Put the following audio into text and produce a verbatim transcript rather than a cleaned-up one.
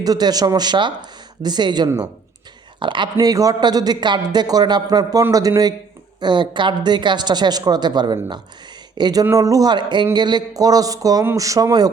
বিদ্যুতের সমস্যা দিছে এই জন্য। আর আপনি এই ঘরটা যদি কাঠ দিয়ে করেন, আপনার পনেরো দিন ওই কাঠ দিয়ে কাজটা শেষ করাতে পারবেন না। এই জন্য লোহার অ্যাঙ্গেলে খরচ কম, সময়ও।